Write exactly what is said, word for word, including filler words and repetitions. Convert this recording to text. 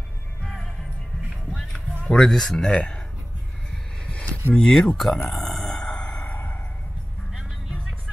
これですね。見えるかな。